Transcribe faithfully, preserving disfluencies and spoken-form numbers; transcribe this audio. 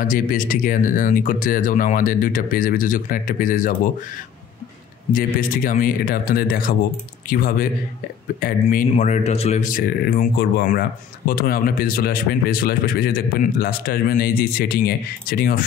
যে পেজ থেকে করতে যেমন আমাদের দুইটা পেজের ভিতরে যে কোনো একটা পেজে যাব, যে পেজ থেকে আমি এটা আপনাদের দেখাবো কিভাবে অ্যাডমিন মডারেটর চলে রিমুভ করবো আমরা। প্রথমে আপনার পেজে চলে আসবেন, পেজে চলে আসবেন, পেজে দেখবেন লাস্টে আসবেন এই যে সেটিংয়ে, সেটিং।